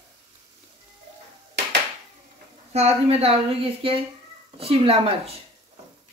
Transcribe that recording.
साथ ही मैं डाल रही हूँ इसके शिमला मिर्च।